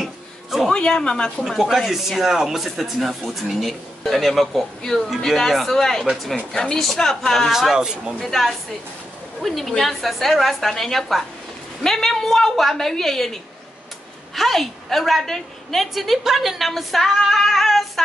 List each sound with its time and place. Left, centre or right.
0.0 s a sound: centre
0.7 s a woman's voice: centre
1.4 s a woman's voice: centre
7.5 s speech: centre
8.2 s a woman's voice: centre